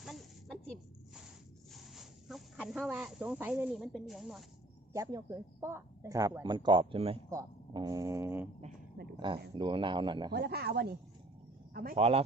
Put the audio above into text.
มันสิ เฮาคันเฮาว่าสงสัยเลยนี่มันเป็นอหย่างเนาะ จับยกขึ้นเปาะ ครับ มันกรอบใช่ไหม กรอบ อ๋อ มาดู อ่ะ ดูมะนาวหน่อยนะครับ โหระพาเอาบ่นี่ เอาไหม พอแล้ว